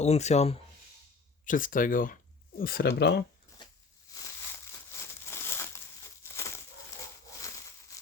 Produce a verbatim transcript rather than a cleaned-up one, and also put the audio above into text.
Uncja czystego srebra.